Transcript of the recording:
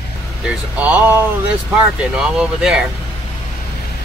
There's all this parking all over there.